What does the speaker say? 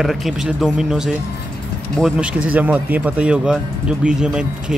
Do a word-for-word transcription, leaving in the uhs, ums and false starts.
रखी हैं पिछले दो महीनों से, बहुत मुश्किल से जमा होती हैं, पता ही होगा जो B G M I खेल।